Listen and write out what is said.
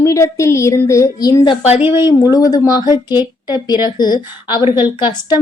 நிமிடத்தில் இருந்து இந்த பதிவை முழுவதுமாக கேட்ட பிறகு அவர்கள் கஷ்டம்.